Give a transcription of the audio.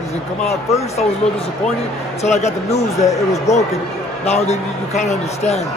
And come out. First, I was a little disappointed until I got the news that it was broken. Now then you kind of understand.